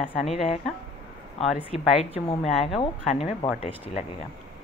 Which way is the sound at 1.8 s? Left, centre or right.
Centre.